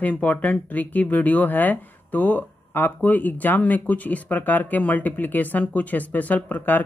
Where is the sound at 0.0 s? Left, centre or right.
Left.